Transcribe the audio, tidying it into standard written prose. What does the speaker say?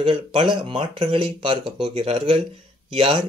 பல மாற்றங்களை பார்க்க போகிறார்கள். யார்